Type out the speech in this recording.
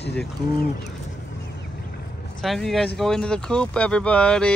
To the coop. Time for you guys to go into the coop, everybody.